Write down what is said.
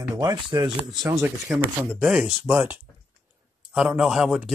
And the wife says it sounds like it's coming from the base, but I don't know how it would get.